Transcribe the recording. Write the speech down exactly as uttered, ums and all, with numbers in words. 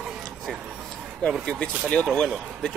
Sí. Claro, porque de hecho salía otro vuelo. De hecho,